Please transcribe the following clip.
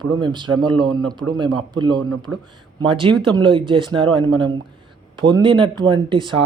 మేము శ్రమల్లో ఉన్నప్పుడు, మేము అప్పుల్లో ఉన్నప్పుడు మా జీవితంలో ఇది చేసినారు అని మనం పొందినటువంటి.